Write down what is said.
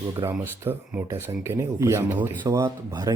व ग्रामस्थ मोठ्या संख्येने. या महोत्सवात.